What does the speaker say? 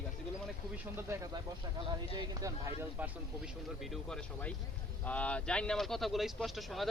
গাছ এগুলো মানে খুবই সুন্দর দেখা যায় বর্ষাকাল। আর এই জায়গায় কিন্তু ভাইরাল পারসন, খুবই সুন্দর ভিডিও করে সবাই। জানি না আমার কথাগুলো স্পষ্ট শোনা।